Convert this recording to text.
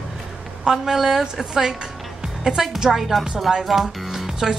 On my lips. It's like dried up saliva. So I